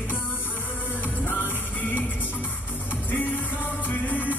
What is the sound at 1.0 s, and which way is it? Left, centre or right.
Music, left.